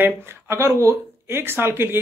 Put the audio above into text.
अगर वो एक साल के लिए।